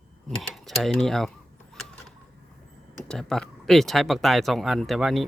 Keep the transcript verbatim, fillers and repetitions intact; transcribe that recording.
นี่ใช้นี่เอา ใช้ปักเอ้ยใช้ปักตายสองอัน แต่ว่านี่